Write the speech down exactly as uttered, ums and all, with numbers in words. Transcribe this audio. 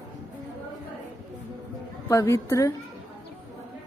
पवित्र।